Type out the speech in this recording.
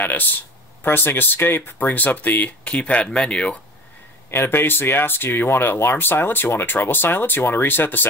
Pressing escape brings up the keypad menu, and it basically asks you, you want to alarm silence, you want to trouble silence, you want to reset the